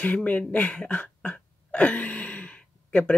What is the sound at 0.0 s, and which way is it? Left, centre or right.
Speech, left.